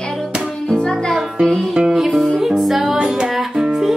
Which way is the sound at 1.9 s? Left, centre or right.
Centre.